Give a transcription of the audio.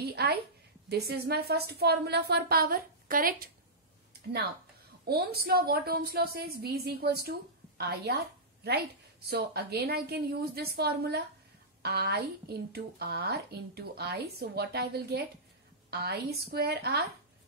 VI. This is my first formula for power, correct? Now, Ohm's law, what Ohm's law says? V is equals to IR, right? So again I can use this formula, I into R into I. So what I will get? I square R.